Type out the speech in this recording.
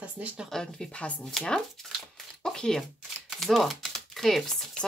Das nicht noch irgendwie passend, ja? Okay, so, Krebs.